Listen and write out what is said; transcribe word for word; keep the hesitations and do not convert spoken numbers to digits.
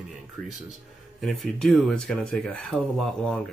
Any increases. And if you do, it's gonna take a hell of a lot longer.